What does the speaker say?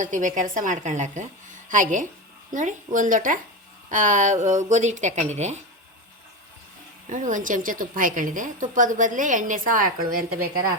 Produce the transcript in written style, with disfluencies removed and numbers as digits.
ಬೇಕಾದ್ರೆ ಸಹ ಮಾಡ್ಕೊಳ್ಳಕ್ಕೆ. ಹಾಗೆ ನೋಡಿ, ಒಂದು ಲೋಟ ಗೋಧಿ ಹಿಟ್ಟು ತಗೊಂಡಿದೆ ನೋಡಿ, ಒಂದು ಚಮಚ ತುಪ್ಪ ಹಾಕೊಂಡಿದೆ. ತುಪ್ಪದ ಬದಲೇ ಎಣ್ಣೆ ಸಹ ಹಾಕೊಳ್ಳು, ಎಂತ ಬೇಕಾದ್ರೆ.